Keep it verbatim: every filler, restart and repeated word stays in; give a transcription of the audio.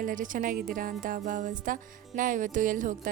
ಎಲ್ಲರೂ ಚೆನ್ನಾಗಿದ್ದೀರಾ ಅಂತ ಭಾವಿಸ್ತಾ ನಾ ಇವತ್ತು ಎಲ್ಲಿ ಹೋಗ್ತಾ.